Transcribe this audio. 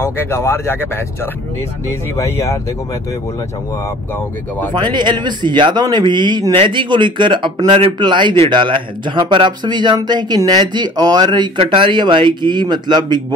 गांव के गवार जाके भैंस चरा। नेजी भाई यार देखो, मैं तो ये बोलना चाहूंगा, आप गांव के गवार। फाइनली एलविश यादव ने भी नैजी को लेकर अपना रिप्लाई दे डाला है, जहां पर आप सभी जानते हैं कि नैजी और कटारिया भाई की मतलब बिग।